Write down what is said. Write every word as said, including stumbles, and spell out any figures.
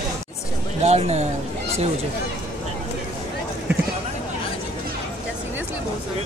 દાળ ને સેવ છે. સિરિયસલી બહુ સરસ.